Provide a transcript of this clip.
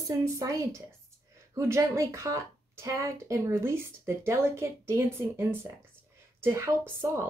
Scientists who gently caught, tagged, and released the delicate dancing insects to help solve.